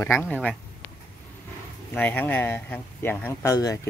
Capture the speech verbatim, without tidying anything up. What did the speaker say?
Trắng nữa các bạn. Nay tháng tháng gần tháng tư rồi.